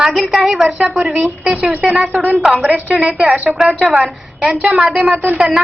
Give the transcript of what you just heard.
मागील काही वर्षापूर्वी ते शिवसेना सोडून काँग्रेसचे नेते अशोकराव चव्हाण यांच्या माध्यमातून त्यांना.